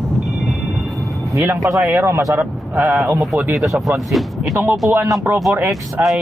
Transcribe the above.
Bilang pasahero, masarap umupo dito sa front seat. Itong upuan ng Pro 4X ay